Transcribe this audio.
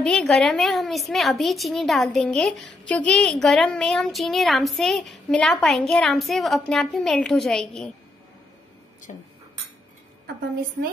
अभी गर्म है, हम इसमें अभी चीनी डाल देंगे क्योंकि गर्म में हम चीनी आराम से मिला पाएंगे, आराम से अपने आप ही मेल्ट हो जाएगी। चलो अब हम इसमें।